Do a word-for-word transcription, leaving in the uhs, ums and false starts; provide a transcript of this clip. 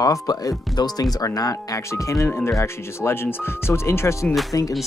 Off, but those things are not actually canon and they're actually just legends. So it's interesting to think and